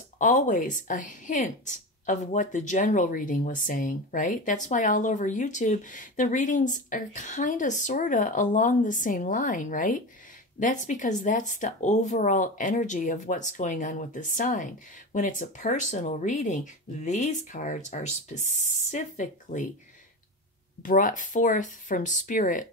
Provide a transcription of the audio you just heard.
Always a hint of what the general reading was saying, right? That's why all over YouTube, the readings are kind of, sort of along the same line, right? That's because that's the overall energy of what's going on with the sign. When it's a personal reading, these cards are specifically brought forth from spirit.